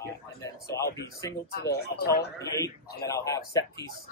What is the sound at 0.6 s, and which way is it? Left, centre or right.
Speech, centre.